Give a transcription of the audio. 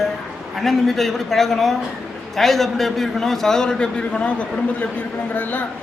அண்ணன் தம்பிகிட்ட எப்படி பழகணும், தாய் தகப்பன்ட்ட எப்படி இருக்கணும், சகோதரர்கிட்ட எப்படி இருக்கணும், உங்கள் குடும்பத்தில் எப்படி இருக்கணுங்கிறதெல்லாம்.